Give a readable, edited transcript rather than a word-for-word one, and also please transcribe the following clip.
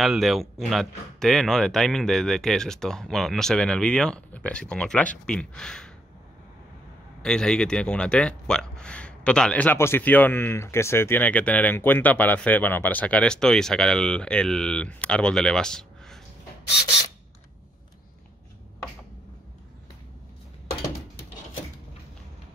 De una T, ¿no? De timing, de qué es esto. Bueno, no se ve en el vídeo. Espera, si pongo el flash, pim. ¿Veis ahí que tiene como una T? Bueno, total, es la posición que se tiene que tener en cuenta para hacer, bueno, para sacar esto y sacar el árbol de levas.